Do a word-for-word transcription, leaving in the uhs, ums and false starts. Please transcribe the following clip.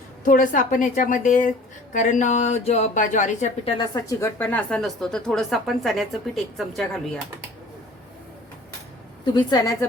थोडंसं आपण याच्यामध्ये, कारण ज्वारीच्या पिठाला असा चिकटपणा असा नसतो, तर थोडंसं आपण चण्याचं पीठ एक चमचा घालूया. तुम्ही चण्याचं.